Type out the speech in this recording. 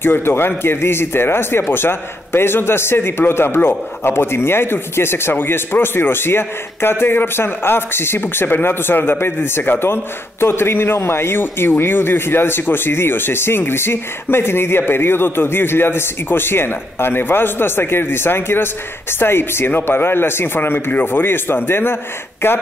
Και ο Ερντογάν κερδίζει τεράστια ποσά παίζοντας σε διπλό ταμπλό. Από τη μια, οι τουρκικές εξαγωγές προς τη Ρωσία κατέγραψαν αύξηση που ξεπερνά το 45% το τρίμηνο Μαΐου-Ιουλίου 2022 σε σύγκριση με την ίδια περίοδο το 2021, ανεβάζοντας τα κέρδη της Άγκυρας στα ύψη, ενώ παράλληλα, σύμφωνα με πληροφορίες του Αντένα,